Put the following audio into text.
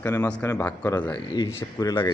মাঝখানে মাঝখানে ভাগ করা যায়, এই হিসাব করে লাগাই।